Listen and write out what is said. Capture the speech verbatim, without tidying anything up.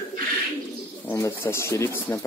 On mettre ça chez Lips.